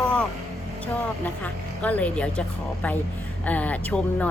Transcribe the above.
อบชอบนะคะ ก็เลยเดี๋ยวจะขอไป ชมหน่อย